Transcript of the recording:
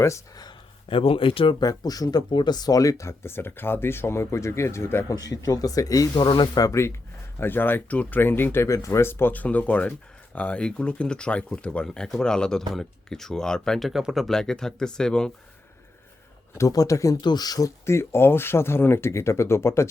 Dress এবং এটার back পোর্শনটা পুরোটা সলিড থাকতেছে। এটা খাদি, সময় উপযোগী, যেহেতু এখন শীত চলতেছে, এই ধরনের ফ্যাব্রিক যারা একটু ট্রেন্ডিং টাইপের ড্রেস পছন্দ করেন, এইগুলো কিন্তু ট্রাই করতে পারেন, একেবারে আলাদা ধরনের কিছু। আর প্যান্টের কাপড়টা ব্ল্যাকে থাকতেছে এবং দোপাট্টা কিন্তু সত্যি অসাধারণ একটি গেটআপের দোপাট্টা।